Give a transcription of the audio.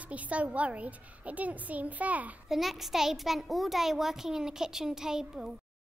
Be so worried. It didn't seem fair. The next day, spent all day working in the kitchen table.